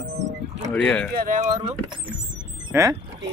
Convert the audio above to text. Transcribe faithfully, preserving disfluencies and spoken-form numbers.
बढ़िया है। हैं?